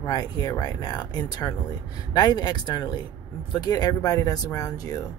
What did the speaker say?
Right here, right now, internally, not even externally. Forget everybody that's around you.